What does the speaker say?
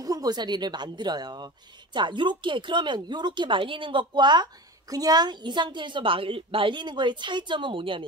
고사리를 만들어요. 자, 요렇게 그러면 요렇게 말리는 것과 그냥 이 상태에서 말리는 거의 차이점은 뭐냐면.